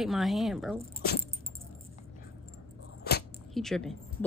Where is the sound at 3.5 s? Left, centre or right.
Centre.